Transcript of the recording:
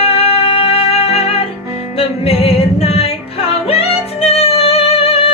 The midnight poets know.